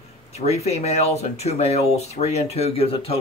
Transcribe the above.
3 females and 2 males. 3 and 2 gives a total